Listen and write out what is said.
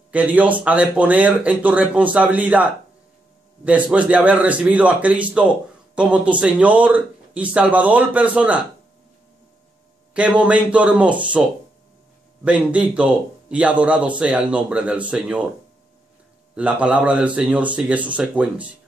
Que Dios ha de poner en tu responsabilidad después de haber recibido a Cristo como tu Señor y Salvador personal. Qué momento hermoso. Bendito y adorado sea el nombre del Señor. La palabra del Señor sigue su secuencia.